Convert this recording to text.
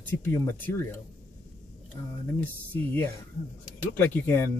TPU material. Let me see. Yeah, it look like you can.